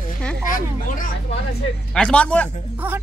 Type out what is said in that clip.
អាស្បត់មួយ។